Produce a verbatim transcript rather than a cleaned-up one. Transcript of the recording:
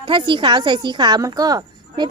ถ้าสีขาวใส่สีขาวมันก็ไม่